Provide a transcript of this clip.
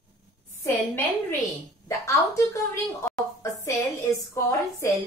Cell membrane. The outer covering of a cell is called cell